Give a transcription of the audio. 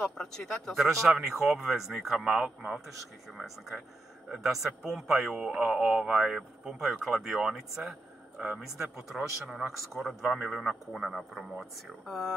Pročitati? Državnih obveznika malteških ili ne znam kaj, da se pumpaju kladionice. Mislim da je potrošeno onak skoro 2 milijuna kuna na promociju.